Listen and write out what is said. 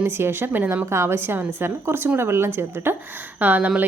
ശേഷം പിന്നെ നമുക്ക് ആവശ്യാനുസരണം കുറച്ചും കൂടെ വെള്ളം ചേർത്തിട്ട് നമ്മൾ.